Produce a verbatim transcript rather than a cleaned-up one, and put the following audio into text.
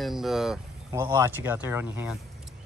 And uh, What light you got there on your hand?